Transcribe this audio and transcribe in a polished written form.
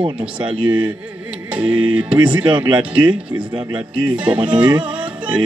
Nous saluons président Gladgué, comment nous est?